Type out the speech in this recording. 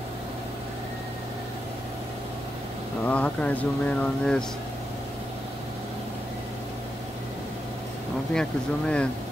How can I zoom in on this? I don't think I could zoom in.